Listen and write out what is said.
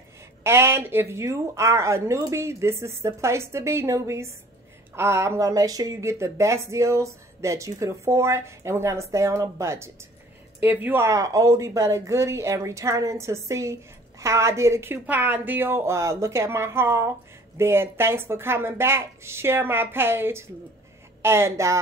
And if you are a newbie, this is the place to be, newbies. I'm going to make sure you get the best deals that you could afford, and we're going to stay on a budget. If you are an oldie but a goodie and returning to see how I did a coupon deal or look at my haul, then thanks for coming back. Share my page and